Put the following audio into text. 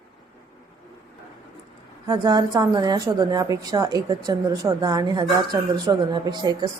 हजार चांदण्या शोधण्यापेक्षा एकच चंद्र शोधा आणि हजार चंद्र शोधण्यापेक्षा एकच.